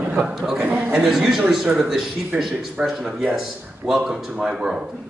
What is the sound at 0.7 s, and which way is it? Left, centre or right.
Speech, right.